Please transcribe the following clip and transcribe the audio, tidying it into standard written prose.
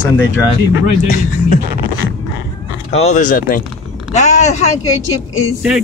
Sunday drive. She embroidered it to me. How old is that thing? That handkerchief is